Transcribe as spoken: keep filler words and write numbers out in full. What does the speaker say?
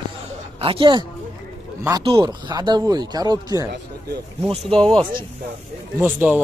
Aka, motor, ходовой, коробка, mostida ovozchi? Mostida.